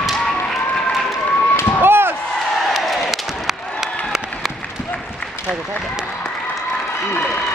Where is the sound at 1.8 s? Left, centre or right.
Right.